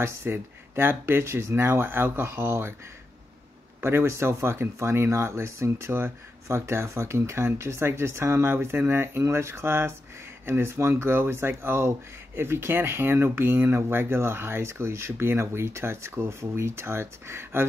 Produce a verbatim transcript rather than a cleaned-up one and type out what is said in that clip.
Busted. That bitch is now an alcoholic. But it was so fucking funny not listening to her. Fuck that fucking cunt. Just like this time I was in that English class and this one girl was like, oh, if you can't handle being in a regular high school, you should be in a retard school for retards. I was